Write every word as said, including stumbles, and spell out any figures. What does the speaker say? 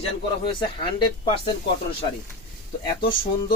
Design করা হয়েছে hundred percent cotton sari. তো এত সুন্দর।